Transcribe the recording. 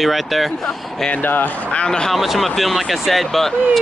Right there. And I don't know how much I'm gonna film, like I said, but.